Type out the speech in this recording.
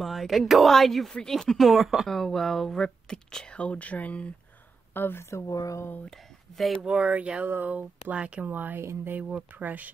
My God, go hide, you freaking moron. Oh well, rip the children of the world. They were yellow, black, and white, and they were precious.